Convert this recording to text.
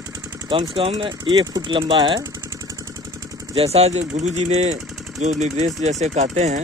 कम से कम 1 फुट लंबा है। जैसा जो गुरुजी ने जो निर्देश जैसे कहते हैं।